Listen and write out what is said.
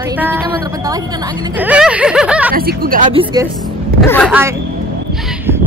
Kita mau terpental lagi karena angin yang kencang. Nasiku gak habis, guys. FYI.